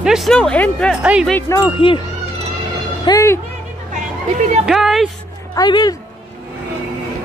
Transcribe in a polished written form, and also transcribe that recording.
There's no entrance. Ay, wait, no, here. Hey, guys, I will.